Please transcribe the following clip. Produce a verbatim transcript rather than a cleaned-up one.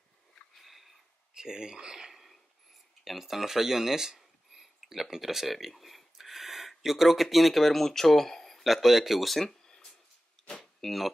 Ok. Ya no están los rayones y la pintura se ve bien. Yo creo que tiene que ver mucho la toalla que usen. No.